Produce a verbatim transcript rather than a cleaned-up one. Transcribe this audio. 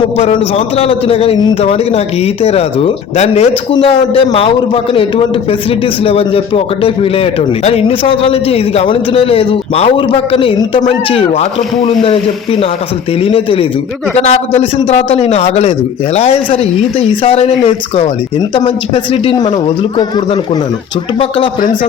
ముప్పై రెండు సంవత్సరాలు వచ్చినా కానీ ఇంతవరకు నాకు ఈతే రాదు. దాన్ని నేర్చుకుందామంటే మా ఊరు పక్కన ఎటువంటి ఫెసిలిటీస్ లేవని చెప్పి ఒకటే ఫీల్ అయ్యేటోడిని. కానీ ఇన్ని సంవత్సరాల నుంచి ఇది గమనించనే లేదు. మా ఊరు పక్కనే ఇంత మంచి వాటర్ పూల్ ఉందని చెప్పి నాకు అసలు తెలియనే తెలియదు. ఇక నాకు తెలిసిన తర్వాత నేను ఆగలేదు. ఎలా అయినా సరే ఈత ఈసారైనా నేర్చుకోవాలి, ఇంత మంచి ఫెసిలిటీని మనం వదులుకోకూడదు అనుకున్నాను. చుట్టుపక్కల ఫ్రెండ్స్.